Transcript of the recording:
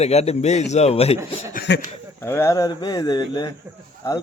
ગાડીમાં બે જાઓ ભાઈ. હવે હારે હારે બે જાય એટલે.